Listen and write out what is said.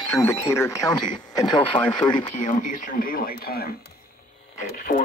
Decatur County until 5:30 p.m. Eastern Daylight Time. At 4.